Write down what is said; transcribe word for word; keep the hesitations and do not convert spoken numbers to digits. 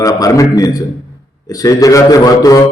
Permit নিয়েছেন। সেই জায়গাতে হয়তো।